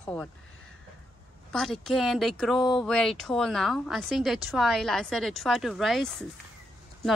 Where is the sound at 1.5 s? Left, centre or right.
Centre.